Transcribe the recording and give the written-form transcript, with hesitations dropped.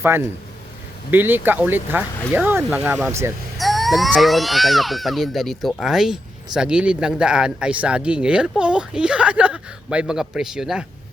Fan. Bili ka ulit ha. Ayan mga ma'am sir. Ngayon, ang kanya pong paninda dito ay sa gilid ng daan ay saging. Ayan po. Ayan. May mga presyo na.